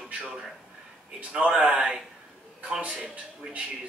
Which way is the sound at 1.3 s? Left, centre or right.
Centre.